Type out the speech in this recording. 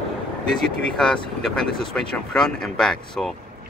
This UTV has independent suspension front and back, so